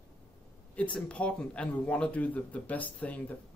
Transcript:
It's important, and we want to do the best thing.